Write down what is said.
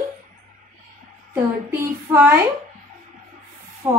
35,